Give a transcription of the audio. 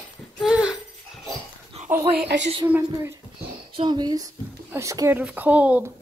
Oh wait, I just remembered. Zombies are scared of cold.